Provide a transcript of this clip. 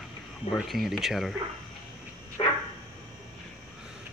Barking at each other.